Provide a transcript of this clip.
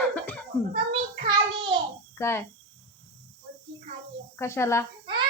Mummy खाली आहे. काय? मोठी खाली आहे. कशाला?